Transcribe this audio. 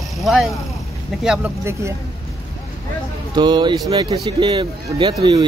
हुआ है, देखिए आप लोग देखिए। तो इसमें किसी की डेथ भी हुई?